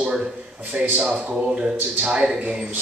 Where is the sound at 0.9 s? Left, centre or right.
Centre.